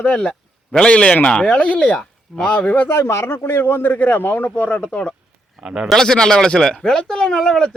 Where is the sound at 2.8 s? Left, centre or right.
Left.